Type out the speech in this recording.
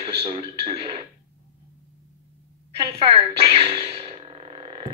Episode 2. Confirmed.